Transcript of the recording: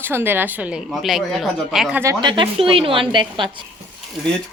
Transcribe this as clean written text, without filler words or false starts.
পছন্দের আসলে ব্ল্যাক গুলো। 1000 টাকা। 1000 টাকা 2 in 1 bag পাচ্ছে। রেড।